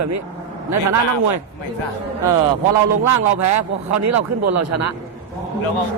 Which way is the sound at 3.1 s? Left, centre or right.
Right.